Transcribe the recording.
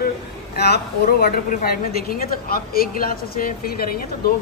आप ओरो water purifier में देखेंगे तो आप एक गिलास से फिल करेंगे तो 2।